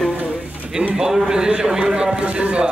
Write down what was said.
In pole position, we've got Mrs.